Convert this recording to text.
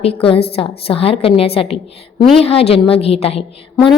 कंसचा संहार करण्यासाठी मी हा जन्म घेत आहे. म्हणून.